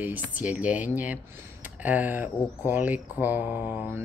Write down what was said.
Iscjeljenje. Ukoliko